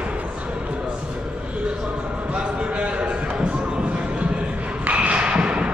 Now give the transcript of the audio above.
Last three batters.